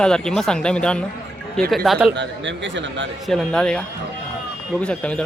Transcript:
हजार किंमत सांगताय मित्रांनो. एक दाताला? नेमके शेलन. शेलन दात आहे का? बघू शकता मित्रांनो.